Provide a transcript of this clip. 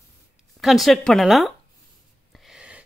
Construct பண்ணலாம்.